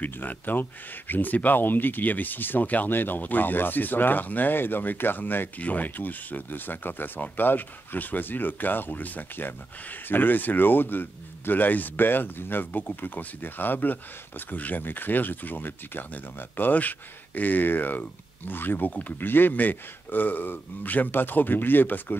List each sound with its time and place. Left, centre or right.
0.0 s speech: left